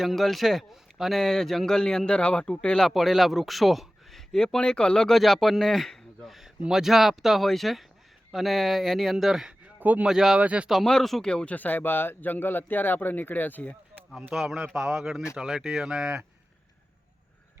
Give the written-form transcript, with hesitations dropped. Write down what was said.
જંગલ છે અને જંગલની અંદર આવા તૂટેલા પડેલા વૃક્ષો એ પણ એક અલગ જ આપણને મજા આપતા હોય છે અને એની અંદર ખૂબ મજા આવે છે. તમારું શું કહેવું છે સાહેબ, આ જંગલ અત્યારે આપણે નીકળ્યા છીએ? આમ તો આપણે પાવાગઢની તળેટી અને